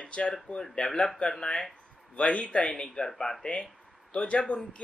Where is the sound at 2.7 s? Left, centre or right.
Left.